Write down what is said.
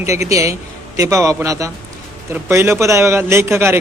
किती आहे ते पाहू आपण आता. तर पहिलं पद आहे बघा लेखा.